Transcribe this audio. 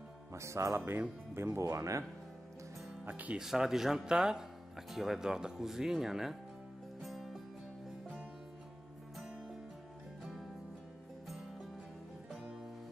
Uma sala bem, bem boa, né? Aqui, sala de jantar, aqui ao redor da cozinha, né?